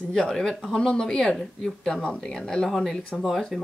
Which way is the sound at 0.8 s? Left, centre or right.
Centre.